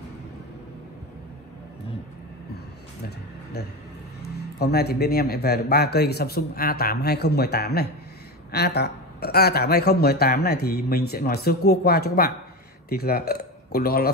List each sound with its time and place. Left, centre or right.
4.6 s speech: left